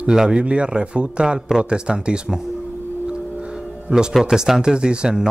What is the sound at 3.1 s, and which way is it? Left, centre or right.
Music, centre.